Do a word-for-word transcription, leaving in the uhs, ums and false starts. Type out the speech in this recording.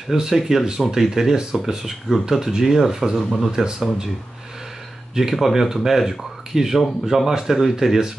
Eu sei que eles não têm interesse, são pessoas que ganham tanto dinheiro fazendo manutenção de, de equipamento médico, que jamais terão interesse.